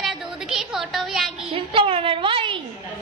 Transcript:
दूध की फोटो भी आ गई। सिस्टम है मेरे भाई।